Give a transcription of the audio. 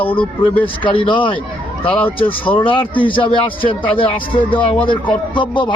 অনুপ্রবেশকারী নয়, তারা হচ্ছে শরণার্থী হিসাবে আসছেন, তাদের আশ্রয় দেওয়া আমাদের কর্তব্য।